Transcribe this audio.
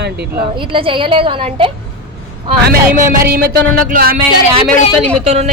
ఇట్లా. ఇట్లా చేయలేదు అని అంటే ఆమె మరి ఈమెతో ఉన్న ఆమె ఏడుస్తుంది, ఈమెతో ఉన్న.